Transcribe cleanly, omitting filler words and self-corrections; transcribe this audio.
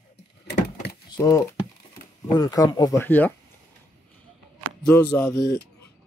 So when you come over here, those are the